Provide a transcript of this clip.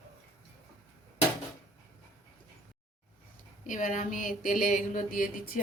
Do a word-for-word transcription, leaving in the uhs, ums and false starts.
এবার আমি তেলে এগুলো দিয়ে দিচ্ছি।